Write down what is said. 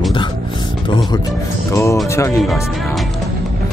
보다 더 최악인 것 같습니다.